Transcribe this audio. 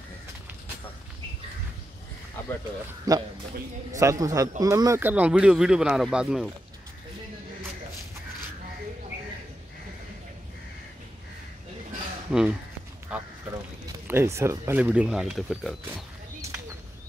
आप बैठो यार। ना, साथ में मैं कर रहा हूँ, वीडियो बना रहा हूँ, बाद में। आप करो। नहीं सर, पहले वीडियो बना लेते फिर करते हैं।